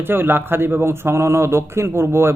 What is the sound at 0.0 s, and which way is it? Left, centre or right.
Speech, right.